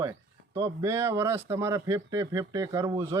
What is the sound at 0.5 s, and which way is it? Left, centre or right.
Speech, centre.